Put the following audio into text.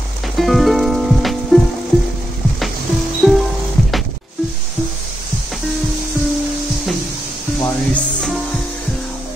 Baris.